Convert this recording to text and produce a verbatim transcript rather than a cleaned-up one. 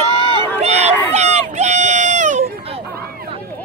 Go, Sam, go!